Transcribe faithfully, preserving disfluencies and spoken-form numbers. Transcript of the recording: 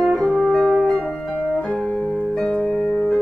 (no speech)